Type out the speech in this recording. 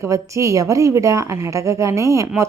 వచ్చి ఎవరీవిడ అని అడగగానే.